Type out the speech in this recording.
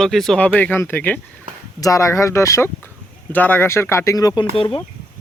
কিছু হবে এখান থেকে। জারা ঘাস দর্শক, জারা ঘাসের কাটিং রোপণ করব।